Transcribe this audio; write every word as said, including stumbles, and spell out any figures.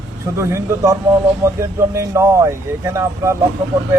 শুধু হিন্দু ধর্মাবলম্বীদের জন্যই নয়, এখানে আপনারা লক্ষ্য করবেন।